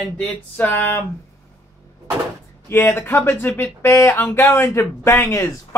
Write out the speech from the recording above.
And it's, yeah, the cupboard's a bit bare. I'm going to Bangers.